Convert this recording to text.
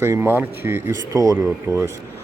Этой марки историю, то есть.